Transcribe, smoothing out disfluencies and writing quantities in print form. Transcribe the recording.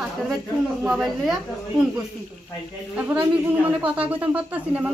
পাশের বাড়ির phone mobile লইয়া ফোন করছি। তারপরে আমি কোনো মানে কথা কইতাম পারতাছি না।